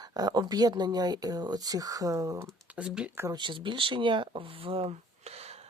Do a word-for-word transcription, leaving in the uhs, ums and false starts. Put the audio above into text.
Е, Об'єднання е, оцих, е, збі- коротше, збільшення в.